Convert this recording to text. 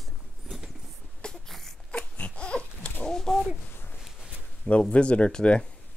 Oh, buddy. Little visitor today.